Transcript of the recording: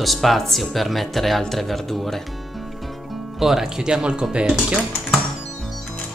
Spazio per mettere altre verdure. Ora chiudiamo il coperchio.